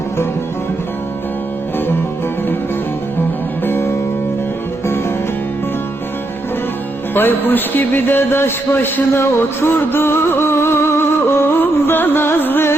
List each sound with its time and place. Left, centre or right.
3.6 s music: left
7.1 s a man's voice: left